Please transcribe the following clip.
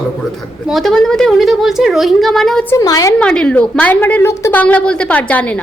করে থাকবে। মমতা বন্দ্যোপাধ্যায় উনি তো বলছেন রোহিঙ্গা মানে হচ্ছে মায়ানমারের লোক, মায়ানমারের লোক তো বাংলা বলতে জানে না।